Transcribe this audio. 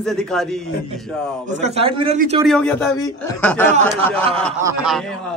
से दिखा दी। अच्छा, उसका साइड मिरर भी चोरी हो गया था अभी। अच्छा।